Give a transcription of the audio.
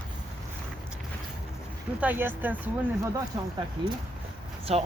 Tutaj jest ten słynny wodociąg taki, co